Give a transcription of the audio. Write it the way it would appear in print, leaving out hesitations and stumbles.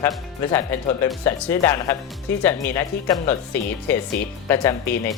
ครับบริษัทแพนโทนเป็นบริษัทชื่อดังนะครับ ที่จะมีหน้าที่กำหนดสีเฉดสีประจำปีใน